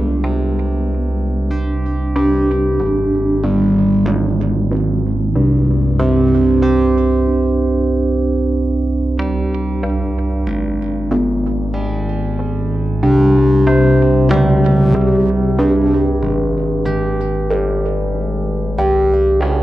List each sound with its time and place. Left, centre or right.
2.1 s music: centre
2.9 s music: centre
3.3 s music: centre
5.3 s music: centre
7.2 s music: right
13.0 s music: centre
14.2 s music: centre
15.2 s music: right
15.5 s music: centre
18.8 s synthesizer: centre